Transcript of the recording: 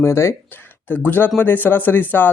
मिळत आहे. तर गुजरातमध्ये सरासरी 6.